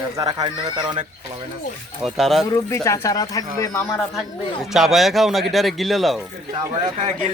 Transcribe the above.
যারা খায় না তারা অনেক ফলাবেন আছে। ও তারা মুরব্বী চাচারা থাকবে, মামারা থাকবে। চাবায়া খাও নাকি ডাইরেক্ট গিলে লাও? চাবায়া খায়।